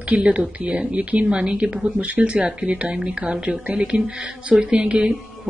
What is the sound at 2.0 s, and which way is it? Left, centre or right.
Speech, right.